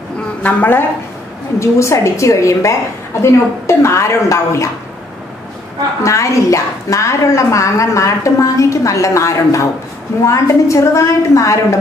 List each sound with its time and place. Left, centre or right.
0.4 s a woman's voice: left
1.6 s a woman's voice: left
6.0 s a woman's voice: left